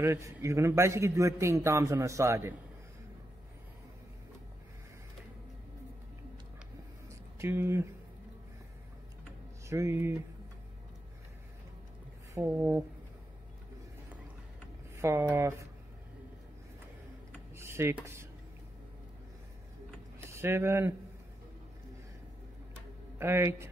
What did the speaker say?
You're going to basically do it 10 times on a side then. 2, 3, 4, 5, 6, 7, 8.